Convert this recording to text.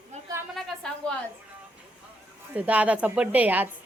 मला काम नका सांगू आज. तर दादाचा बड्डे आहे आज.